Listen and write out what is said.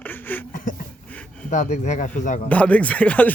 দাদিক ঝেঁকা সোজা কর। দাদিক জায়গা।